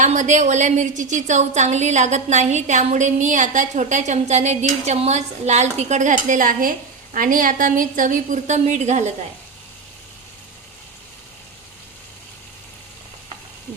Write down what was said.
यामध्ये ओल्या मिरचीची चव चांगली लागत नाही, त्यामुळे मी आता छोट्या चमचाने 1.5 चम्मच लाल तिखट घातलेला आहे आणि आता मी चवीपुरतं मीठ घालत आहे.